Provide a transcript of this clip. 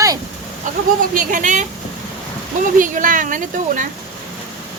ย เอากระปุกบักพริกให้แน่ บุกบักพริกอยู่ล่างนะในตู้นะ